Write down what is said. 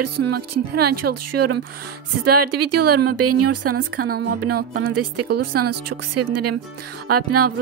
Sunmak için her an çalışıyorum. Sizler de videolarımı beğeniyorsanız kanalıma abone olup bana destek olursanız çok sevinirim. Alp.